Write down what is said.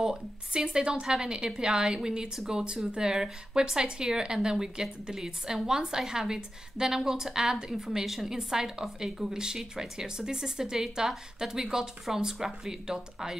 Since they don't have any API, we need to go to their website here and then we get the leads. And once I have it, then I'm going to add the information inside of a Google Sheet right here. So this is the data that we got from Scrapli.io.